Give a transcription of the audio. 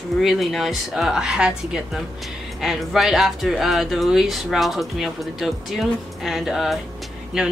Really nice. I had to get them. And right after the release, Raul hooked me up with a dope deal, and you know,